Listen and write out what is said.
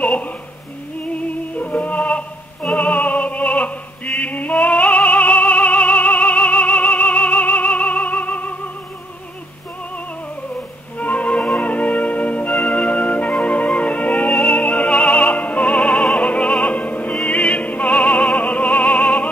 Una fava in mano. Una fava in mano.